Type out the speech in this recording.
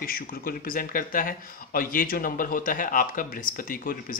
शुक्र को रिप्रेजेंट करता है और ये जो नंबर होता है आपका बृहस्पति को रिप्रेजेंट।